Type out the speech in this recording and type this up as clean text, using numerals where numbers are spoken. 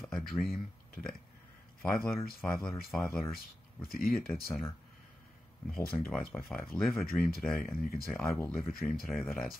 A dream today. 5 letters, 5 letters, 5 letters, with the E at dead center, and the whole thing divides by 5. Live a dream today, and then you can say, I will live a dream today. That adds